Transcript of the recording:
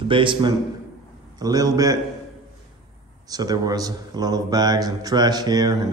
The basement a little bit. So there was a lot of bags and trash here, and